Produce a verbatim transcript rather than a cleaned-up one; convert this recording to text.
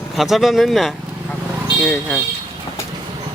খাঁচাটা নেন না। হ্যাঁ হ্যাঁ।